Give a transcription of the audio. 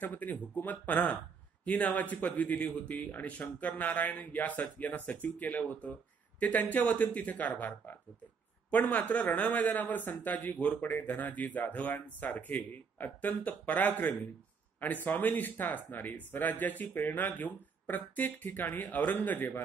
राष्ट्रपतींनी हुकूमत पनाह ही नावाची पदवी दिली होती आणि शंकर नारायण यांना सचिव केलं होतं. ते त्यांच्या वतीने तिथे कारभार पाहत होते. पण मात्र रणमैदानावर संताजी घोरपडे, धनाजी जाधवांसारखे अत्यंत पराक्रमी आणि स्वामीनिष्ठा असणारी स्वराज्याची प्रेरणा घेऊन प्रत्येक ठिकाणी औरंगजेबाला.